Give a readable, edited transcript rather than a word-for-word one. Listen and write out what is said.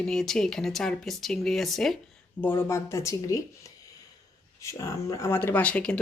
নিয়েছি। এখানে 4 পিস চিংড়ি আছে, বড় বাগদা চিংড়ি। আমাদের বাসায় কিন্তু।